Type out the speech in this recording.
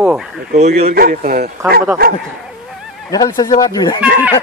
Экологияларга эрехана. Хамбатах. Михаил лицензия бар дии.